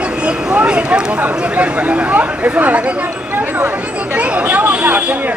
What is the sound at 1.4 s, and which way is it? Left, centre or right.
Speech, right.